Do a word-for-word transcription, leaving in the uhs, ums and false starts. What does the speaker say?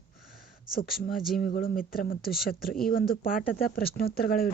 ಸೂಕ್ಷ್ಮ ಜೀವಿಗಳು ಮಿತ್ರ ಮತ್ತು ಶತ್ರು. ಈ ಒಂದು ಪಾಠದ ಪ್ರಶ್ನೋತ್ತರಗಳ.